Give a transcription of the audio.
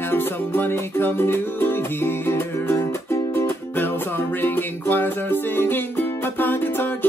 Have some money come New Year. Bells are ringing, choirs are singing, my pockets are